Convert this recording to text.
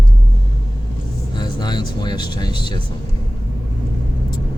Znając moje szczęście, to.